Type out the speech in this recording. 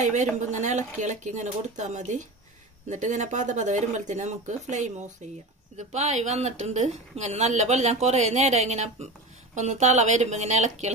ആയി വരുമ്പോൾ ഇങ്ങനെ ഇളക്കി ഇളക്കി ഇങ്ങനെ കൊടുത്താൽ മതി. എന്നിട്ട് ഇങ്ങനെ പത പത വരുമ്പോഴത്തേന് നമുക്ക് ഫ്ലെയിം ഓഫ് ചെയ്യാം. ഇതിപ്പോൾ ആയി വന്നിട്ടുണ്ട്. ഇങ്ങനെ നല്ല പോലെ ഞാൻ കുറേ നേരം ഇങ്ങനെ ഒന്ന് തള വരുമ്പോൾ ഇങ്ങനെ ഇളക്കി.